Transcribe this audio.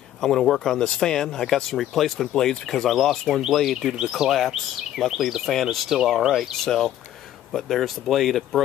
I'm going to work on this fan. I got some replacement blades because I lost one blade due to the collapse. Luckily the fan is still alright, so, but there's the blade. It broke.